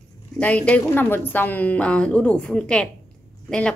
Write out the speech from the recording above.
Đây cũng là một dòng đu đủ phun kẹt. Đây là.